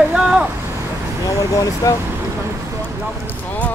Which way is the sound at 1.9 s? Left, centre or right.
Left.